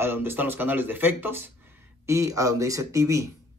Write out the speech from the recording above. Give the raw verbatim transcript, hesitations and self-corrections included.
A donde están los canales de efectos y a donde dice T V.